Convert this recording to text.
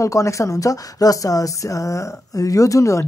Connection हुन्छ र यो जुन।